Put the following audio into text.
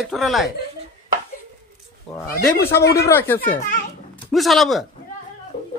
एक्टरालाय दे मोसाबावदोब्रा खेबसे मोसालाबो।